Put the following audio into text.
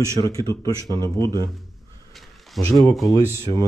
Ще роки тут точно не буде. Можливо, колись у